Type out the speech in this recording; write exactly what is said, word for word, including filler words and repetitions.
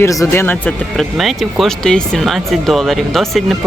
З одинадцяти предметів коштує сімнадцять доларів. Досить непогано.